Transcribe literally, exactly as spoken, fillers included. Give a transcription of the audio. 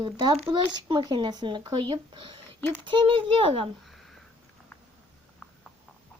Da bulaşık makinesini koyup yup temizliyorum.